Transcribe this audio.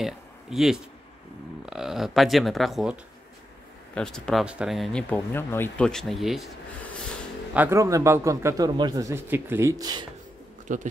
Есть подземный проход. Кажется, в правой стороне, не помню, но и точно есть. Огромный балкон, который можно застеклить. Кто-то